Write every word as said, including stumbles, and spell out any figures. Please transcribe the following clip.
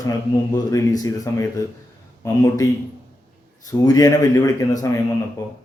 വർഷങ്ങൾക്ക് മുമ്പ് റിലീസ് ചെയ്ത സമയത്ത് മമ്മൂട്ടി സൂര്യനെ വെല്ലുവിളിക്കുന്ന സമയം വന്നപ്പോൾ.